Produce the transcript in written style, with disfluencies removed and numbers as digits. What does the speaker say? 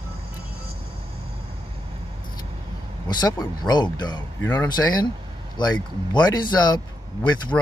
What's up with Rogue, though? You know what I'm saying? Like, what is up with Rogue?